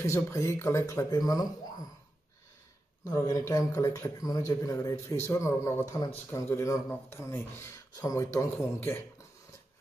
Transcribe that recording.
Phase o phaiwi collect khlai pai mano. Norok anytime collect khlai pai mano JP Nagar 8 phase o norok nogo thanani swkang jodi norok nogo thanani somoi tongkho hwnkhe.